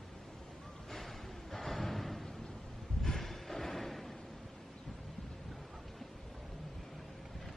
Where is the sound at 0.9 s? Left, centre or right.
Centre.